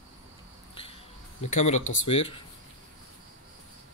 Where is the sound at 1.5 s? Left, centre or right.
Centre.